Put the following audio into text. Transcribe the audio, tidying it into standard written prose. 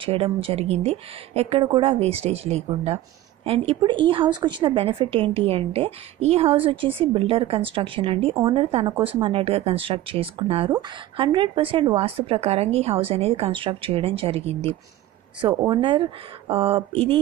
చేయడం జరిగింది, ఎక్కడ కూడా వేస్టేజ్ లేకుండా. అండ్ ఇప్పుడు ఈ హౌస్కి వచ్చిన బెనిఫిట్ ఏంటి అంటే, ఈ హౌస్ వచ్చేసి బిల్డర్ కన్స్ట్రక్షన్ అండి. ఓనర్ తన కోసం అన్నట్టుగా కన్స్ట్రక్ట్ చేసుకున్నారు. 100% వాస్తు ప్రకారంగా ఈ హౌస్ అనేది కన్స్ట్రక్ట్ చేయడం జరిగింది. సో ఓనర్ ఇది.